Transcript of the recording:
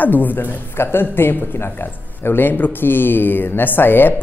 Dúvida, né? Ficar tanto tempo aqui na casa. Eu lembro que nessa época,